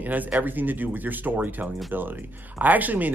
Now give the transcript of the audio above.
It has everything to do with your storytelling ability. I actually made